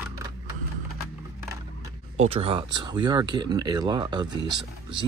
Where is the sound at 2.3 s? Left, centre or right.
Centre.